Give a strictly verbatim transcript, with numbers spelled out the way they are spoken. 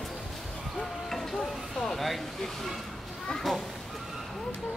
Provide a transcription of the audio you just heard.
はい。